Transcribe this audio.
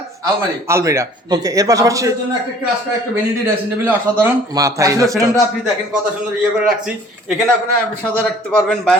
আলমারি। আলমিরা, ওকে। এর পাশাপাশি আপনাদের জন্য একটা ক্রাশ করা একটা vanity dressing table, অসাধারণ। আসলে মাথায় নষ্ট। ফ্রেমটা আপনি দেখেন কত সুন্দর ইয়ে করে রাখছি। এখানে আপনারা সাজা রাখতে পারবেন।